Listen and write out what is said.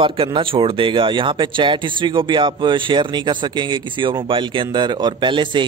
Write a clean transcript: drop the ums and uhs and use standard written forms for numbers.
Work करना छोड़ देगा। यहाँ पे चैट हिस्ट्री को भी आप शेयर नहीं कर सकेंगे किसी और मोबाइल के अंदर, और पहले से।